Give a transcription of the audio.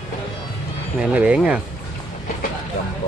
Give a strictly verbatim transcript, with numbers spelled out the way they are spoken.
Này mới biển nha.